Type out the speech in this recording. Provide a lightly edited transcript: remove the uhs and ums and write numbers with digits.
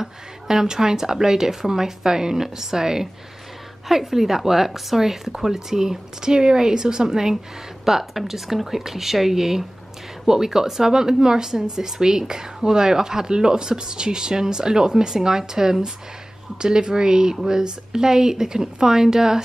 And I'm trying to upload it from my phone, so hopefully that works. Sorry if the quality deteriorates or something, but I'm just going to quickly show you what we got. So I went with Morrisons this week, although I've had a lot of substitutions, a lot of missing items. Delivery was late, they couldn't find us.